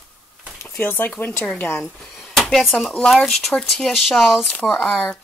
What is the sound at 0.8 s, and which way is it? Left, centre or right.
Speech, left.